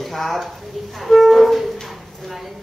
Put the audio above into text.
ครับ สวัสดีค่ะชื่อค่ะจะมาเล่น